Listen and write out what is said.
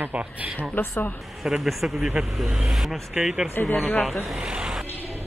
Monopattino. Lo so. Sarebbe stato divertente. Uno skater sul Ed è arrivato. Monopattino.